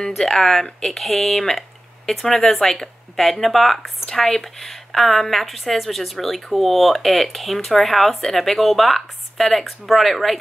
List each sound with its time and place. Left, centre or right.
0.2 s speech: centre